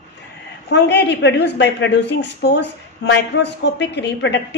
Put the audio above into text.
Fungi reproduce by producing spores, microscopic reproductive